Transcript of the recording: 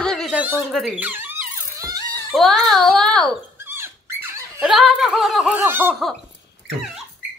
ଦେବି ତାକୁ, କଣ କରିବି? ୱାଓ ୱାଓ, ରହ ରହ ରହ ରହ।